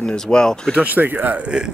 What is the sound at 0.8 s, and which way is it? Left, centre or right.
Speech, right.